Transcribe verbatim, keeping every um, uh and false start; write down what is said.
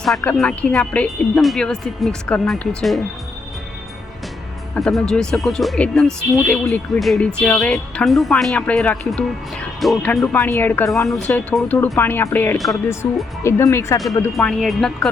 સાકર નાખીને આપણે એકદમ વ્યવસ્થિત મિક્સ કરી નાખ્યું છે. આ તમે જોઈ શકો છો, એકદમ સ્મૂથ એવું લિક્વિડ રેડી છે. હવે ઠંડુ પાણી આપણે રાખ્યું હતું, તો ઠંડુ પાણી એડ કરવાનું છે. થોડું થોડું પાણી આપણે એડ કરી દઈશું. એકદમ એકસાથે બધું પાણી એડ નથી.